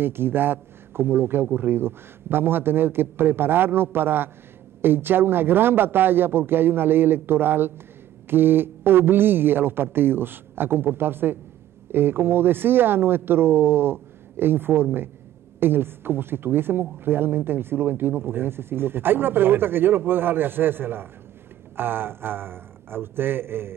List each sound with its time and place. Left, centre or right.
0.0 s a man's voice: right